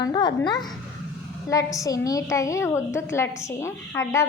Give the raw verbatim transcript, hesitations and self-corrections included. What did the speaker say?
ಅದನ್ನ ಲಟ್ಸಿ, ನೀಟಾಗಿ ಉದ್ದಕ್ಕೆ ಲಟ್ಸಿ ಅಡ್ಡ.